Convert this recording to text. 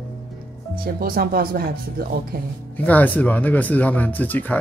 斜坡上不知道是不是还是不是 OK？应该还是吧，那个是他们自己开。